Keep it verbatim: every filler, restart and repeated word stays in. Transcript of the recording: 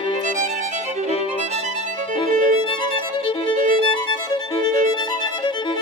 (no speech)